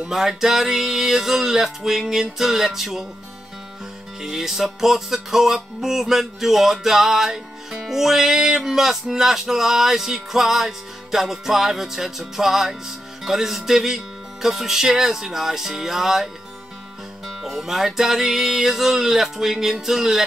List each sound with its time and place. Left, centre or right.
0.1 s music: centre
4.2 s music: centre
17.4 s music: centre